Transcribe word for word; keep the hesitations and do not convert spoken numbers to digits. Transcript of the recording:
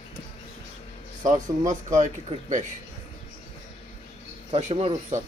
Sarsılmaz K iki kırk beş. Taşıma ruhsat.